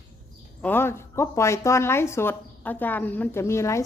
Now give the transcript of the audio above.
อ๋อ ก็ปล่อยตอนไลฟ์สด อาจารย์มันจะมีไลฟ์